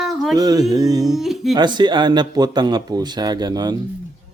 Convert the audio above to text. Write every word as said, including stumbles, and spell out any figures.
Hoshi. Ah, si Ana po tanga po siya, ganon.